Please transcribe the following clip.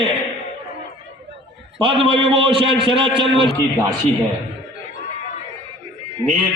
पद्म विभूषण शरद चंद्र की दासी है।